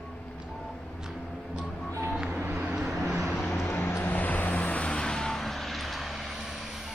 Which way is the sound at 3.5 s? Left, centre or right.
Left.